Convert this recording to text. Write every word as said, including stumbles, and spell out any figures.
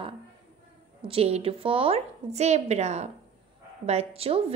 Z for zebra. बच्चों।